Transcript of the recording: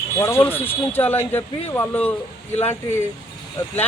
గొడవలు సృష్టించాలని చెప్పి వాళ్ళు ఇలాంటి ప్లాన్.